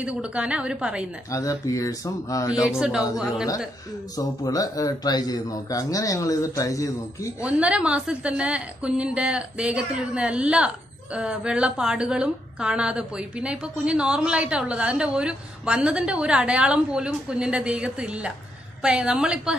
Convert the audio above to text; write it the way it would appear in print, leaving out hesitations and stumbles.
കൊടുക്കാനാ അവർ പറയുന്നത്. അത് പിയേഴ്സും പിയേഴ്സ്, ഡവ് അങ്ങനത്തെ സോപ്പുകൾ ട്രൈ ചെയ്ത് നോക്കുക. അങ്ങനെ ഞങ്ങൾ ഇത് ട്രൈ ചെയ്ത് നോക്കി. 1.5 മാസത്തിൽ തന്നെ കുഞ്ഞിന്റെ ദേഹത്തിലിരുന്ന എല്ലാ വെള്ളപ്പാടുകളും കാണാതെ പോയി. പിന്നെ ഇപ്പൊ കുഞ്ഞ് നോർമലായിട്ടാ ഉള്ളത്. അതിന്റെ ഒരു വന്നതിന്റെ ഒരു അടയാളം പോലും കുഞ്ഞിന്റെ ദേഹത്ത് ഇല്ല. അപ്പൊ നമ്മളിപ്പോ